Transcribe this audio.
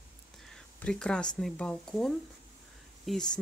Прекрасный балкон. И с